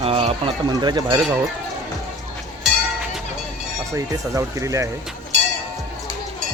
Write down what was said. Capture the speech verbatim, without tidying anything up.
आपण आता मंदिराच्या बाहेरच आहोत. असं इथे सजावट केलेली आहे.